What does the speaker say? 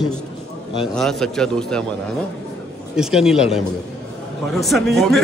हाँ, सच्चा दोस्त है हमारा, है ना। इसका नहीं लड़ना है मगर। भरोसा नहीं है।